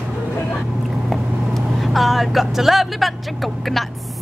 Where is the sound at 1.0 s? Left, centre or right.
Centre.